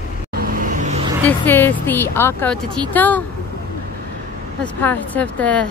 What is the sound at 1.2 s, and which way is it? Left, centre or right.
A woman's voice, centre.